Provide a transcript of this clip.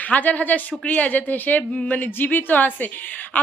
হাজার হাজার শুক্রিয়া যে সে মানে জীবিত আছে।